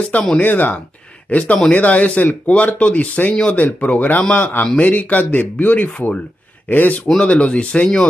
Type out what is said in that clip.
Esta moneda es el cuarto diseño del programa America the Beautiful. Es uno de los diseños.